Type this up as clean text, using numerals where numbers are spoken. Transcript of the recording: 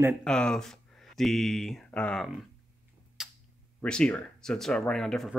Of the receiver. So it's running on different